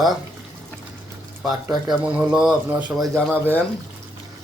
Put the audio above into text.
পাকটা কেমন হলো আপনারা সবাই জানাবেন।